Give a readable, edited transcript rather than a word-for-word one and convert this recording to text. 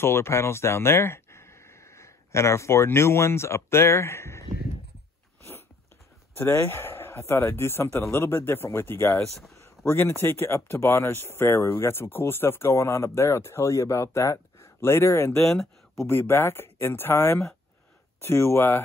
Solar panels down there and our four new ones up there. Today, I thought I'd do something a little bit different with you guys. We're gonna take you up to Bonners Ferry. We got some cool stuff going on up there. I'll tell you about that later, and then we'll be back in time to